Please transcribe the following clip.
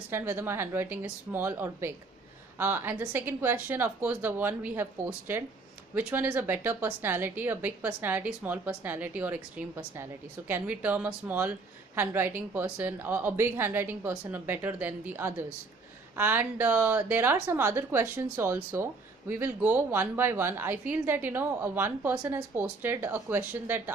Understand whether my handwriting is small or big. And the second question, of course, the one we have posted, which one is a better personality, a big personality, small personality, or extreme personality? So can we term a small handwriting person or a big handwriting person better than the others? And there are some other questions also. We will go one by one. I feel that, one person has posted a question that